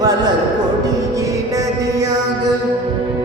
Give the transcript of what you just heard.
வளர்கொடியினதியாக.